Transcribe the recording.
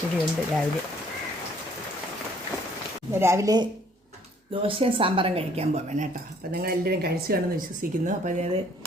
ശരിയുണ്ട്. രാവിലെ ദോശയും സാമ്പാറും കഴിക്കാൻ പോവേണം കേട്ടോ. അപ്പം നിങ്ങളെല്ലാവരും കഴിച്ചു കാണുമെന്ന് വിശ്വസിക്കുന്നു. അപ്പം ഞാനത്.